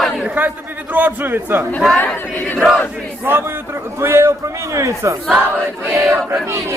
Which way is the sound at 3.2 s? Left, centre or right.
Right.